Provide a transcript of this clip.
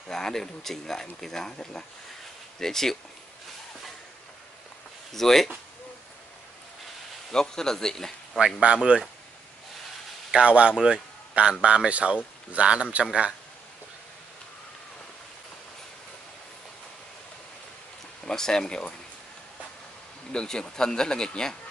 Giá đều điều chỉnh lại một cái giá rất là dễ chịu. Dưới gốc rất là dị này. Hoành 30, cao 30, tàn 36, giá 500k. Các bác xem kiểu này. Đường truyền của thân rất là nghịch nhé.